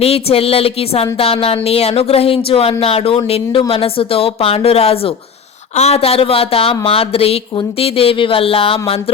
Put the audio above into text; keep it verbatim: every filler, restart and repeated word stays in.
నీ చెల్లెలికి సంతానాన్ని అనుగ్రహించు అన్నాడు నిండు మనసుతో పాండురాజు. ఆ తరువాత మాద్రి కుంతీదేవి వల్ల మంత్ర.